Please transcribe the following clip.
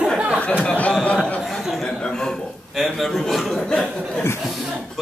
And memorable. And memorable.